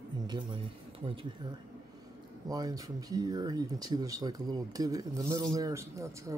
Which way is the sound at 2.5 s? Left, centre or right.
Centre.